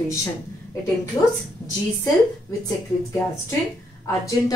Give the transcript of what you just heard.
It includes G cell which secretes gastrin, argentaffin.